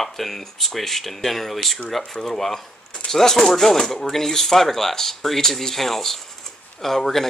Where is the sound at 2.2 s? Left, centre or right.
Centre.